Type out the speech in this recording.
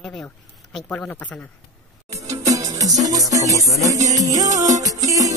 O hay polvo, no pasa nada. Mira cómo suena.